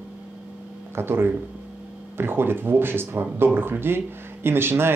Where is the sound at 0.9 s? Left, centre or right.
Right.